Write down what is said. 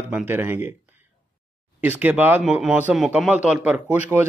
बनते रहेंगे। इसके बाद मौसम मुकम्मल तौर पर खुश्क हो।